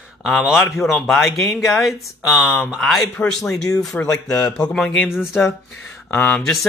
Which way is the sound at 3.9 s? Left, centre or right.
Left.